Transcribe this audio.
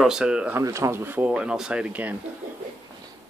I've said it 100 times before and I'll say it again.